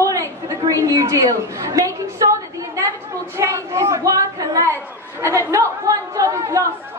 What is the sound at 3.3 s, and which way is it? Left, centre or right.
A woman's voice, right.